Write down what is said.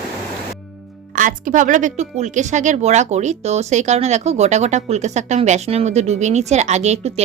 আজকে ভাবলাম একটু কুলকে শাকের বড়া করি, তো সেই কারণে দেখো গোটা গোটা কুলকে শাকটা আমি বেসনের মধ্যে ডুবিয়ে নিচ্ছি। আর আগে একটু তেল।